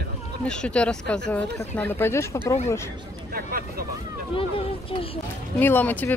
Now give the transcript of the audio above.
Миша тебе рассказывает, как надо. Пойдешь, попробуешь? Мила, мы тебе